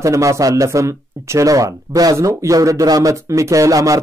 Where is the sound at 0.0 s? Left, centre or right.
Right.